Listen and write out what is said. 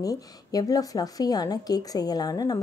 எவ்வளோ ஃப்ளஃபியான கேக் செய்யலான்னு நம்ம.